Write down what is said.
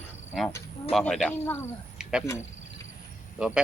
อ้าว ป้อนหอยดาว แป๊บนึง รอแป๊บ